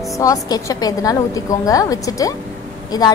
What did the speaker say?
Sauce ketchup எதுனாலும் ஊற்றிக்கோங்க. வச்சுட்டு இதை.